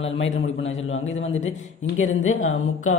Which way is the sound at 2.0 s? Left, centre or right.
Left.